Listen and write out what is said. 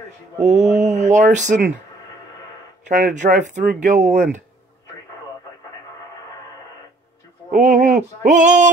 Larson trying to drive through Gilliland. Oh, oh,